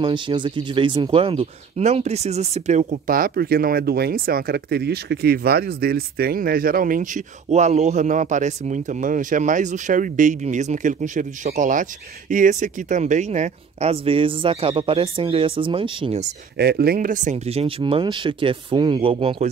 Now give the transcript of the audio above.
Manchinhas aqui de vez em quando, não precisa se preocupar, porque não é doença, é uma característica que vários deles têm, né? Geralmente o Aloha não aparece muita mancha, é mais o Cherry Baby mesmo, aquele com cheiro de chocolate, e esse aqui também, né? Às vezes acaba aparecendo aí essas manchinhas. Lembra sempre, gente, mancha que é fungo, alguma coisa